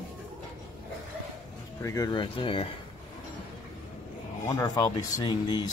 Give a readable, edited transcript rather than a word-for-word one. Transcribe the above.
That's pretty good right there. I wonder if I'll be seeing these